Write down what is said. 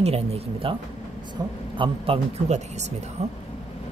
이라는 얘기입니다. 그래서 안방규가 되겠습니다.